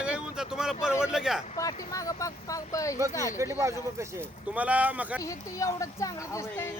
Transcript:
उंच तुम्हाला परवडलं का? पाठीमाग पाक पाक हे झालं. बघ इकडली बाजू बघ कशी आहे. तुम्हाला मका हे तर एवढं चांगलं दिसतंय.